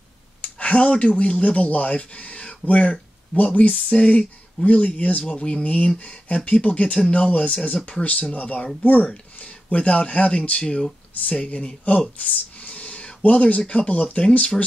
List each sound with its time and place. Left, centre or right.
0.4 s speech: left
3.9 s speech: left
12.2 s a sound: left
13.8 s speech: left